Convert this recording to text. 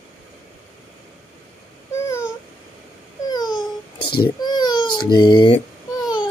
Sleep. Sleep.